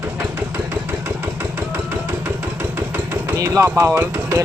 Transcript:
อันนี้รอบเบาเดิน